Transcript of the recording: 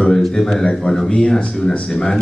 Sobre el tema de la economía hace una semana.